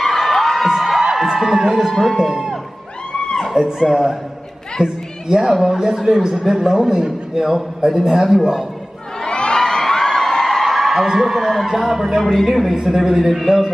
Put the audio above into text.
It's been the greatest birthday. It's, 'cause, yeah, well, yesterday was a bit lonely, you know, I didn't have you all. I was working on a job where nobody knew me, so they really didn't know.